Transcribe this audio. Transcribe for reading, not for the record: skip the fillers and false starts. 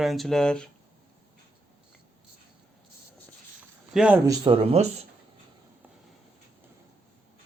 Öğrenciler. Diğer bir sorumuz.